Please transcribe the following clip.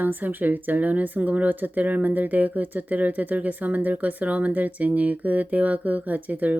31절 너는 순금으로 촛대를 만들되 그 촛대를 두들겨서 만들 것으로 만들지니 그 대와 그 가지들.